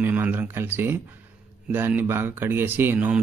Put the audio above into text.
మేమందరం కలిసి దాన్ని బాగా కడిగేసి నోము.